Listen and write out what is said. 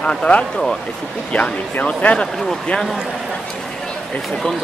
Ah, tra l'altro è su più piani, piano terra, primo piano e secondo.